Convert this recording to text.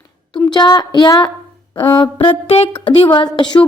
तुमच्या या प्रत्येक दिवस शुभ.